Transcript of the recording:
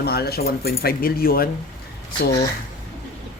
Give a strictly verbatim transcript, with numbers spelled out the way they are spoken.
Mahal na siya one point five million. So,